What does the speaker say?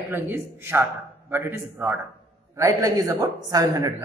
Lung is shorter, but it is broader. Right lung is about 700